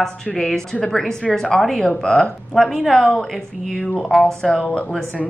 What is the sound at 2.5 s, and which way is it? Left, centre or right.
Speech, centre.